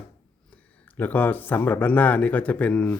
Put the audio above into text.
แล้วก็สำหรับด้านหน้านี่ก็จะเป็น